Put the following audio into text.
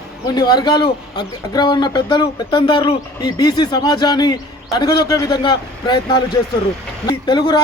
కొన్ని వర్గాలు అగ్రవర్ణ పెద్దలు, పెత్తందారులు ఈ బీసీ సమాజాన్ని అణగదొక్కే విధంగా ప్రయత్నాలు చేస్తున్నారు. తెలుగు.